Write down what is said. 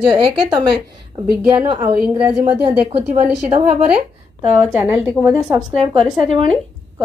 1। ତମେ ବିଜ୍ଞାନ ଆଉ ଇଂରାଜୀ ମଧ୍ୟ ଦେଖୁଥିବ ନିଶ୍ଚିତ ଭାବରେ। ତ ଚ୍ୟାନେଲଟିକୁ ମଧ୍ୟ ସବସ୍କ୍ରାଇବ୍ କରିସାରିବଣି।